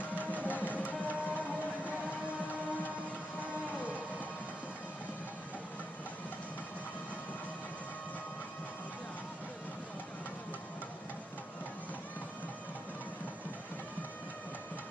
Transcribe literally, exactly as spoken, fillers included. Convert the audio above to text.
(no speech)